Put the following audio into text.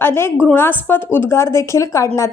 अनेक घृणास्पद उद्गार देखील काढण्यात.